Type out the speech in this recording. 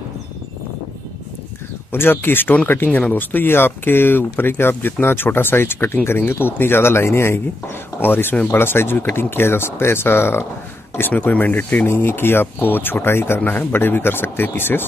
और जो आपकी स्टोन कटिंग है ना दोस्तों, ये आपके ऊपर है कि आप जितना छोटा साइज कटिंग करेंगे तो उतनी ज़्यादा लाइनें आएगी, और इसमें बड़ा साइज भी कटिंग किया जा सकता है। ऐसा इसमें कोई मैंडेटरी नहीं है कि आपको छोटा ही करना है, बड़े भी कर सकते हैं पीसेस।